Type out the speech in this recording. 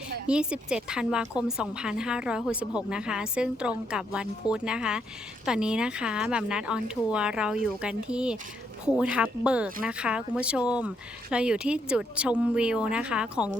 27 ธันวาคม 2566 นะคะ ซึ่งตรงกับวันพุธนะคะ ตอนนี้นะคะแบบนัดออนทัวร์เราอยู่กันที่ภูทับเบิกนะคะคุณผู้ชม เราอยู่ที่จุดชมวิวนะคะของ